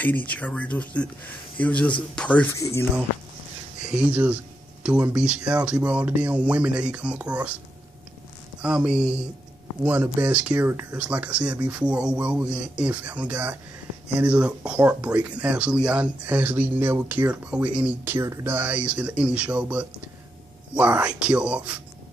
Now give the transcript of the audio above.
Hate each other. It was just perfect, you know. And he just doing bestiality with all the damn women that he come across. I mean, one of the best characters, like I said before, over and over again in Family Guy. And it's a heartbreaking. Actually, I actually never cared about where any character dies in any show, but why kill off?